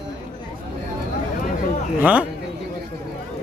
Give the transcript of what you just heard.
ఆ?